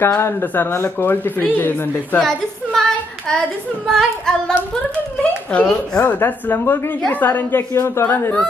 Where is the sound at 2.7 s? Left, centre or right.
Centre.